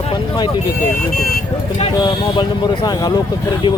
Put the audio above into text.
आपण माहिती देतो यूट्यूब. तुमचा मोबाईल नंबर सांगा, लोक खरेदी.